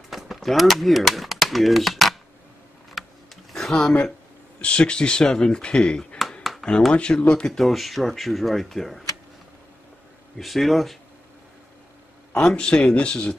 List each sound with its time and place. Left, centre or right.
0.1 s speech: centre
3.0 s a sound: centre
3.5 s a sound: centre
4.6 s speech: left
7.6 s speech: centre
10.3 s speech: centre
12.4 s speech: centre